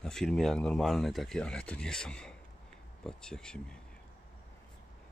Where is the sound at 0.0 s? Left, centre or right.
Centre.